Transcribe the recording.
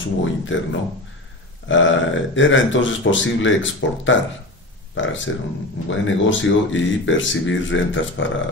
Interno, era entonces posible exportar para hacer un buen negocio y percibir rentas para